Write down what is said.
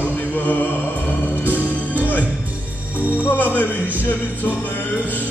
აი, კალამები შემიცოდეს.